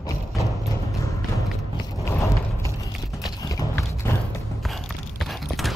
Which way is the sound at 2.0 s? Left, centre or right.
Centre.